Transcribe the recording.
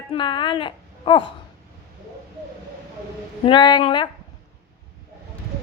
มาแหละ โอ้ แรงแล้ว